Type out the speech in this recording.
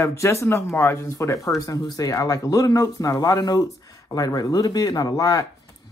Have just enough margins for that person who say, I like a little notes, not a lot of notes. I like to write a little bit, not a lot.